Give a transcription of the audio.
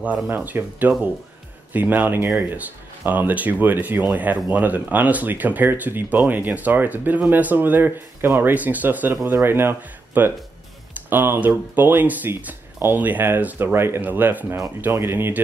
A lot of mounts. You have double the mounting areas that you would if you only had one of them. Honestly, compared to the Boeing, again, sorry, it's a bit of a mess over there. Got my racing stuff set up over there right now, but the Boeing seat only has the right and the left mount. You don't get any